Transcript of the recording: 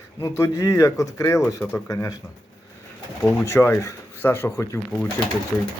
Ну тоді, як відкрилося, то, звісно, получаєш все, що хотів отримати цієї.